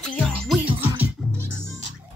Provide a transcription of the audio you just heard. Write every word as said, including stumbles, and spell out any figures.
G R wheels on.